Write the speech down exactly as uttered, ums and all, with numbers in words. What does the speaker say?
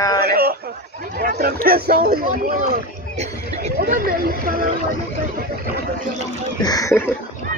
Vou atravessar o rio.